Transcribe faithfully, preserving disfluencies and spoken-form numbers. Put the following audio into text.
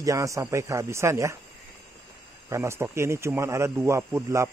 Jangan sampai kehabisan ya. Karena stoknya ini cuma ada dua puluh delapan.